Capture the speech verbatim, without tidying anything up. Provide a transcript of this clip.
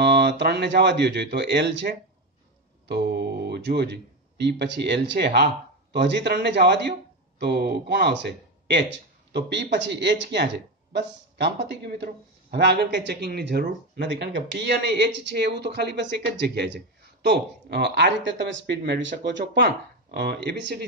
ત્રણને જવા દો જોઈએ તો એલ છે, તો જુઓ જી, પી પછી એલ છે, હા, તો હજી ત્રણને જવા દો તો કોણ આવશે? એચ. તો પી પછી એચ ક્યાં છે? બસ કામ પતી ગયું મિત્રો. હવે આગળ કઈ ચેકિંગની જરૂર નથી, કારણ કે પી અને એચ છે એવું તો ખાલી બસ એક જ જગ્યાએ છે. તો આ રીતે તમે સ્પીડ મેળવી શકો છો. પણ એબીસીડી.